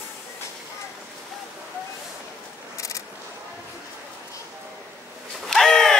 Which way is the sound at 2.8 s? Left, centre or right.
Left.